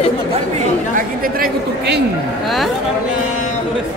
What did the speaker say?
Aquí te traigo tu Ken. ¿Ah?